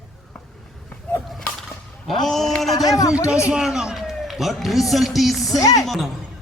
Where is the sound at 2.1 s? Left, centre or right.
Centre.